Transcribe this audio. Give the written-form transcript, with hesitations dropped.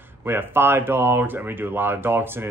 We have 5 dogs and we do a lot of dog sitting.